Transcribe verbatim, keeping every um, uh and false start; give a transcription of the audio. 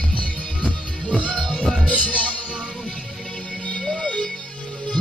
Well, I just wanna.